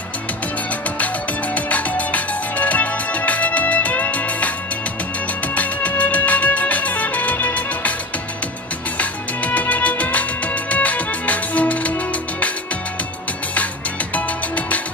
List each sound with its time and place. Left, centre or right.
0.9 s music: left
5.5 s music: left
8.9 s music: left
14.1 s music: left